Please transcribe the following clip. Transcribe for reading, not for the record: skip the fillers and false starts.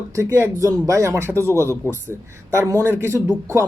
থেকে একজন ভাই আমার সাথে যোগাযোগ করছে, তার মনের কিছু দুঃখ।